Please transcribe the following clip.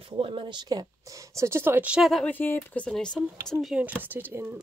For what I managed to get. So I just thought I'd share that with you because I know some of you are interested in